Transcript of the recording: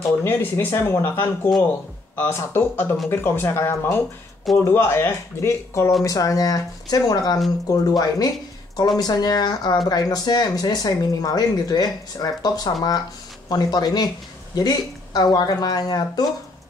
Tone-nya di sini saya menggunakan cool 1 atau mungkin kalau misalnya kalian mau cool 2 ya. Jadi kalau misalnya saya menggunakan cool 2 ini, kalau misalnya brightness-nya misalnya saya minimalin gitu ya, laptop sama monitor ini. Jadi warnanya tuh